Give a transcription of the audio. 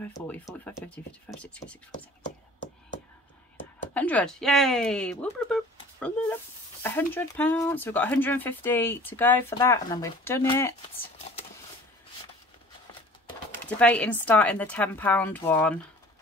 40, 45, 50, 55, 60, 65, 70, 100. Yay! £100. We've got 150 to go for that, and then we've done it. Debating starting the £10 one.